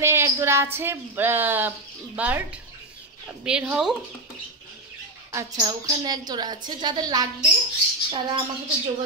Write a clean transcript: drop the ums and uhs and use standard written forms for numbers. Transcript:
এক জোড়া আছে বার্ড, বের হও। আচ্ছা, ওখানে এক জোড়া আছে, যাদের লাগবে তারা আমার সাথে যোগাযোগ।